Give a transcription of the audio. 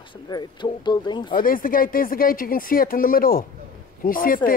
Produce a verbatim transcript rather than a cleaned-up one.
Some very tall buildings. Oh, there's the gate, there's the gate. You can see it in the middle. Can you see it there?